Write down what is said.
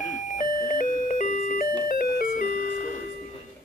Unique abandoned places with fascinating stories behind them.